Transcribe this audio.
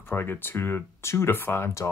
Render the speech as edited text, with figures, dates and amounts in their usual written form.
Probably get $2 to $5.